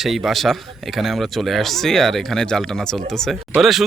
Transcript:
সেই বাসা, এখানে আমরা চলে আসছি আর এখানে জাল টানা চলতেছে। ওরে।